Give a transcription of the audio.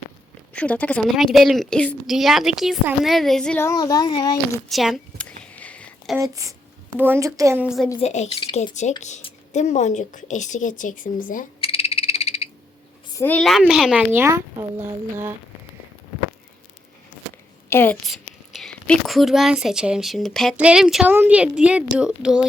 Şurada takas alanına hemen gidelim. Dünyadaki insanlara rezil olmadan hemen gideceğim. Evet. Boncuk da yanımızda bize eşlik edecek. Değil mi Boncuk? Eşlik edeceksin bize. Sinirlenme hemen ya. Allah Allah. Evet. Bir kurban seçelim şimdi. Petlerim çalın diye.